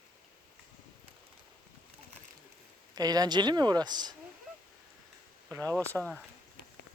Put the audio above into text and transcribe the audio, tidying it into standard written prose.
Eğlenceli mi burası? Bravo sana.